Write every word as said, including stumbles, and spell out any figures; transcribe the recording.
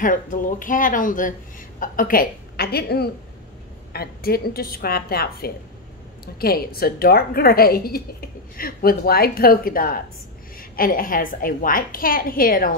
Her, the little cat on the, okay, I didn't, I didn't describe the outfit. Okay, it's a dark gray with white polka dots, and it has a white cat head on.